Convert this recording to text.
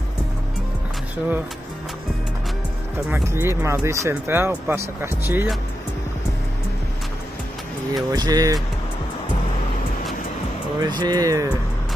Estamos aqui, Madrid Central, Praça Castilla. E hoje.